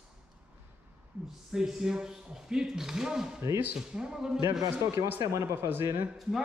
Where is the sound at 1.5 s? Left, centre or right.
Centre.